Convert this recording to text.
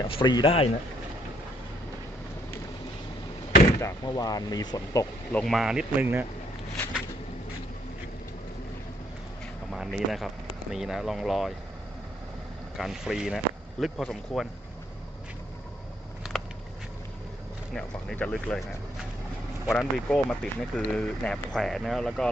ฟรีได้นะ จากเมื่อวานมีฝนตกลงมานิดนึงนะ ประมาณนี้นะครับ นี่นะร่องรอย การฟรีนะ ลึกพอสมควร เนี่ยฝั่งนี้จะลึกเลยนะ วันนั้นวีโก้มาติดนี่คือแหนบแขวนนะแล้วก็